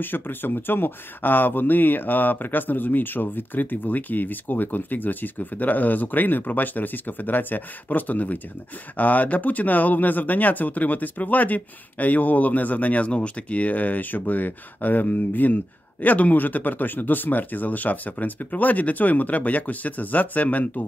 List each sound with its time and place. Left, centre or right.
0.0 s speech: left